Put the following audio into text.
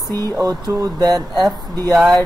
CO2 than FDI.